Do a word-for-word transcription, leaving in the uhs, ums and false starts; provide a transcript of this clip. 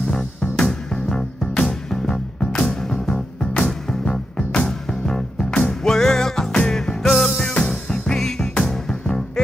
Well, I said W P.